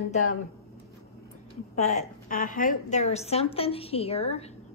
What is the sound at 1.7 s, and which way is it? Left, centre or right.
A woman's voice, left.